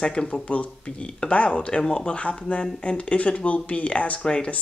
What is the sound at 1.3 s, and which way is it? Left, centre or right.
Speech, left.